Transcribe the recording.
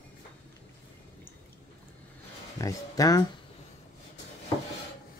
Ahí está.